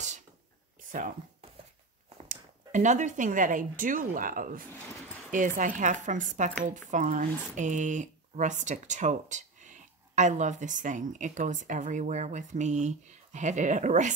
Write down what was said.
So another thing that I do love is I have from Speckled Fawns a rustic tote. I love this thing. It goes everywhere with me. I had it at a